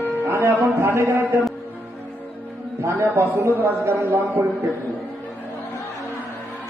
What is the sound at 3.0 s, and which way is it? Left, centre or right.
A man's voice, right.